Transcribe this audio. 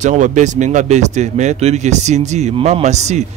Yango babese, me nga bese te, mais toyebi ke Cindy mama si.